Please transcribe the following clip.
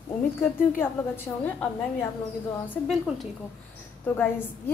उम्मीद करती हूँ कि आप लोग अच्छे होंगे और मैं भी आप लोगों की दुआओं से बिल्कुल ठीक हूँ। तो गाइज़, ये